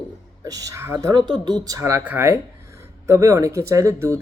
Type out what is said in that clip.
সাধারণত দুধ ছাড়া খায়, তবে অনেকে চাইলে দুধ।